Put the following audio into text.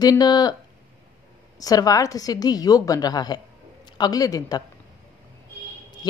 दिन सर्वार्थ सिद्धि योग बन रहा है अगले दिन तक।